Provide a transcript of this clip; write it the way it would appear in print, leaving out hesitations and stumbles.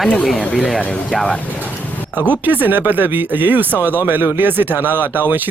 နုအိမ်ပေးလိုက်ရတယ်လို့ကြားပါတယ်။ အခုဖြစ်စဉ်နဲ့ပတ်သက်ပြီးအရေးယူဆောင်ရွက်သွားမယ်လို့လျှပ်စစ်ဌာနကတာဝန်ရှိ